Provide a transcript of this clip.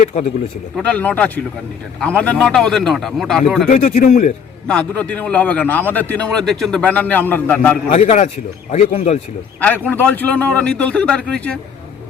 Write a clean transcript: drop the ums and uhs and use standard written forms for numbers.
কতগুলো ছিল? টোটাল 9টা ছিল ক্যান্ডিডেট, আমাদের 9টা, ওদের 9টা, মোট 18টা। মানে দুটোই তো তৃণমূলের। না, দুটো তৃণমূল হবে কেন? আমাদের তৃণমূলের দেখছেন তো ব্যানার নিয়ে আমরা দাঁড় করি। আগে কারা ছিল? আগে কোন দল ছিল? আগে কোনো দল ছিল না, ওরা নির্দল থেকে দাঁড় করিয়েছে।